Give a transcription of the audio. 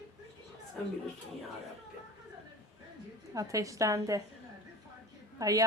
Sen bilirsin ya Rabbi. Ateşlendi. Ay.